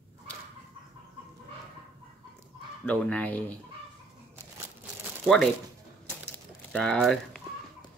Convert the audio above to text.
Đồ này quá đẹp. Trời ơi.